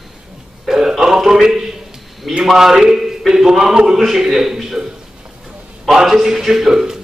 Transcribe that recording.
Anatomik, mimari ve donanıma uygun şekilde yapılmıştır. Bahçesi küçüktür.